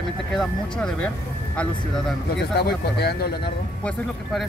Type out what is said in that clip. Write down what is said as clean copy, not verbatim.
Queda mucho a deber a los ciudadanos. ¿Los está boicoteando, Leonardo? Pues es lo que parece.